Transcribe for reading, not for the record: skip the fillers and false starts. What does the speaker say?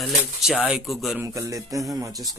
पहले चाय को गर्म कर लेते हैं, माचिस।